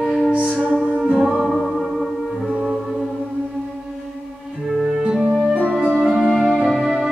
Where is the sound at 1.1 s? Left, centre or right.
Centre.